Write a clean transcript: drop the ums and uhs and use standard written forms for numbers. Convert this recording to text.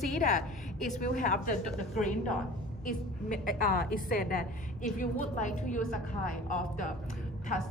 See that it will have the green dot. It said that if you would like to use a kind of the touch.